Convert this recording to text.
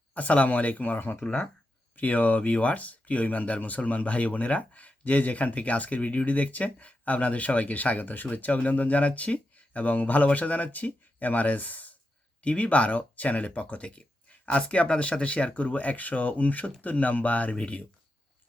আসসালামু আলাইকুম রহমতুল্লাহ। প্রিয় ভিউয়ার্স, প্রিয় ইমানদার মুসলমান ভাই ও বোনেরা, যে যেখান থেকে আজকের ভিডিওটি দেখছেন, আপনাদের সবাইকে স্বাগত, শুভেচ্ছা, অভিনন্দন জানাচ্ছি এবং ভালোবাসা জানাচ্ছি এমআরএস টিভি 12 চ্যানেলের পক্ষ থেকে। আজকে আপনাদের সাথে শেয়ার করব 169 নাম্বার ভিডিও।